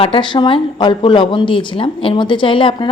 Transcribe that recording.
butter সময় অল্প লবণ দিয়েছিলাম, এর মধ্যে চাইলে আপনারা